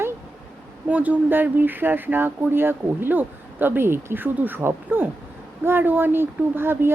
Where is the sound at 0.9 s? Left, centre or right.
Centre.